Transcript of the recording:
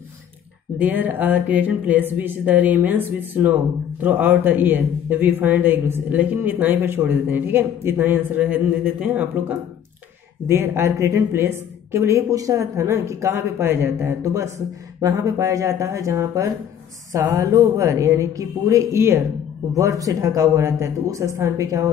There are certain place which the remains with snow throughout the year, we find the igloos. लेकिन इतना ही पर छोड़ देते हैं, ठीक है, इतना ही आंसर रहने देते हैं आप लोग का। There are certain place, केवल ये पूछ रहा था ना कि कहाँ पे पाया जाता है, तो बस वहाँ पे पाया जाता है जहाँ पर सालों भर यानी कि पूरे ईयर बर्फ से ढका हुआ रहता है, तो उस स्थान पे क्या।